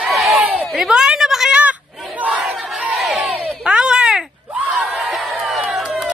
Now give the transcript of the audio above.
Reborn na ba kayo? Power!